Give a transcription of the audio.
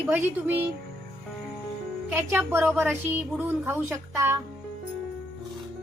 भजी तुम्ही केचप बरोबर अशी बुडवून खाऊ शकता.